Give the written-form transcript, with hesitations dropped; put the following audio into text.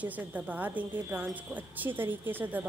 से दबा देंगे ब्रांच को, अच्छी तरीके से दबा।